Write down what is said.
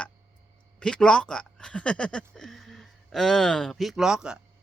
พลิกล็อกอ่ะ เออพลิกล็อกอ่ะ